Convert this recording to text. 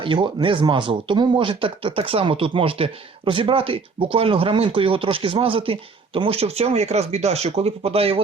Його не змазував. Тому можете так само тут можете розібрати, буквально граминку його трошки змазати, тому що в цьому якраз біда, що коли попадає вода,